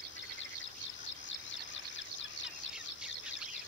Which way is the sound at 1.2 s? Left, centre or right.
Left.